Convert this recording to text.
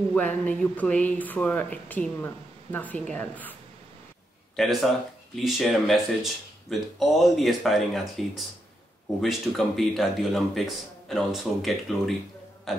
When you play for a team, nothing else. Teresa, please share a message with all the aspiring athletes who wish to compete at the Olympics and also get glory at